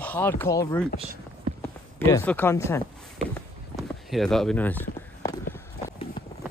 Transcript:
Hardcore routes. Yeah. Good for content. Yeah, that'd be nice.